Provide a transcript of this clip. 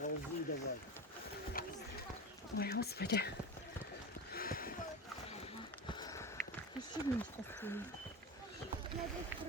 Ой, господи. Щебничка стоїть.